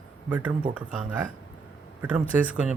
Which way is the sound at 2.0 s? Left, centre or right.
Centre.